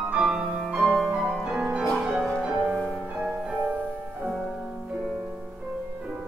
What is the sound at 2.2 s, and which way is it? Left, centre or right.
Music, centre.